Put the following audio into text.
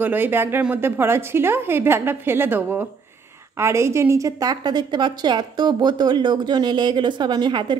এই ব্যাগটার মধ্যে ভরা ছিল, এই ব্যাগটা ফেলে দেবো। আর এই যে নিচের তাকটা দেখতে পাচ্ছ, এত বোতল, লোকজন এলে এগুলো সব আমি হাতের।